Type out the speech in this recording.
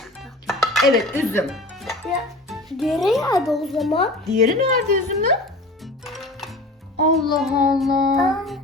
Evet, üzüm. Ya geri yerde o zaman. Diğeri nerede üzümün? Allah Allah.